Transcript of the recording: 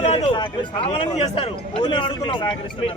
కాదు, మీరు కావాలని చేస్తారు. అది మేము అడుగుతున్నాం.